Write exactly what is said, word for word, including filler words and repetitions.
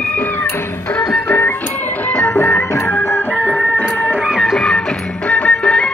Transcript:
(no speech)